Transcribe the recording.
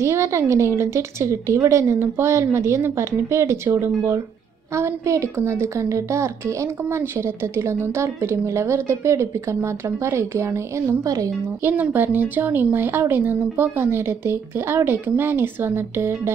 ജീവൻ എങ്ങനെയെങ്കിലും തിരിച്ചു കിട്ടി ഇവിടെ നിന്നും പോയാൽ മതി എന്ന് പറഞ്ഞ് പേടിച്ചോടുമ്പോൾ അവൻ പേടിക്കുന്നത് കണ്ട് ഡാർക്ക് എനിക്ക് മനുഷ്യരക്തത്തിലൊന്നും താല്പര്യമില്ല, വെറുതെ പേടിപ്പിക്കാൻ മാത്രം പറയുകയാണ് എന്നും പറയുന്നു. എന്നും പറഞ്ഞ് ജോണിയുമായി അവിടെ നിന്നും പോകാൻ നേരത്തേക്ക് അവിടേക്ക് മാനീസ് വന്നിട്ട്.